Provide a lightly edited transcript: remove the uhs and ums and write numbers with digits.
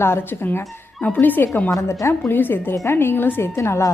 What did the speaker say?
அரைச்சிக்கோங்க. நான் புளி சேர்க்க மறந்துட்டேன், புளியும் சேர்த்துருக்கேன். நீங்களும் சேர்த்து நல்லா.